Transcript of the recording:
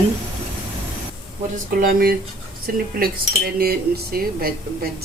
মরিচগুলো আমি chilli flakes করে নিয়ে নিছি।